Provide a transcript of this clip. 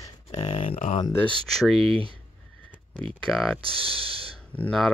And on this tree, we got not